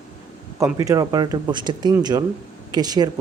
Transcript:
Computer operator পোস্টে 3 জন, cashier.